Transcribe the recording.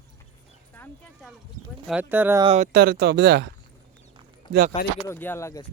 કામ ક્યાં ચાલુ? અત્યારે તો બધા બધા કારીગરો ગયા લાગે છે.